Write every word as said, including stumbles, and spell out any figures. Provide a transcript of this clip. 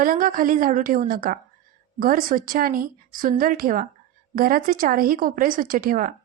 पलंगाखाली झाडू ठेवू नका. घर स्वच्छ आणि सुंदर ठेवा. घराचे चारही कोपरे स्वच्छ ठेवा.